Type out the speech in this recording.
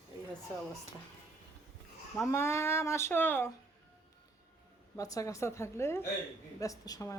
এই হচ্ছে অবস্থা। মামা মাসো, বাচ্চা কাচ্চা থাকলে ব্যস্ত সময়।